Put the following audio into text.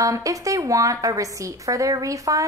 If they want a receipt for their refund,